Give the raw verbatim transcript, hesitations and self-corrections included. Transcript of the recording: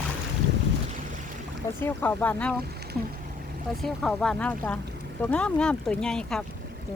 ปลาซิวเขาบ้านเฮา ปลาซิวเขาบ้านเฮาจ้ะตัวงามงามตัวใหญ่ครับ